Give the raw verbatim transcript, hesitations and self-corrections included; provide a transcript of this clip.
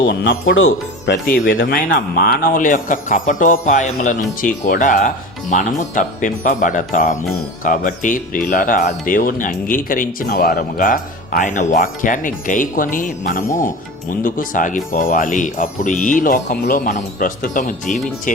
ఉన్నప్పుడు ప్రతి విధమైన మానవుల యొక్క కపటోపాయముల నుంచి కూడా మనము తప్పింపబడతాము. కాబట్టి ప్రియులారా, దేవుణ్ణి అంగీకరించిన వారముగా ఆయన వాక్యాన్ని గైకొని మనము ముందుకు సాగిపోవాలి. అప్పుడు ఈ లోకంలో మనము ప్రస్తుతం జీవించే.